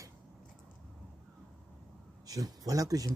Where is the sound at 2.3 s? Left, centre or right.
Right.